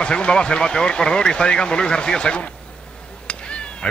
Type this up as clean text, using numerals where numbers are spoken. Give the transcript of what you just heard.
Segunda base el bateador corredor y está llegando Luis García segundo.